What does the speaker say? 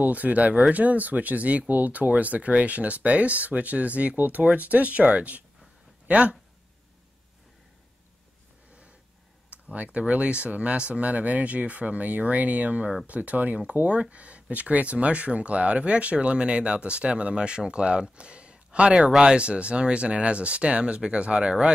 To divergence, which is equal towards the creation of space, which is equal towards discharge. Yeah? Like the release of a massive amount of energy from a uranium or plutonium core, which creates a mushroom cloud. If we actually eliminate out the stem of the mushroom cloud, hot air rises. The only reason it has a stem is because hot air rises.